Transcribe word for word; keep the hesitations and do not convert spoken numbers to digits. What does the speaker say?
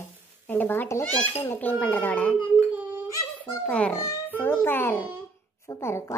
ரெண்டு bottle plus இந்த clean பண்ணுறதோட. Super super super.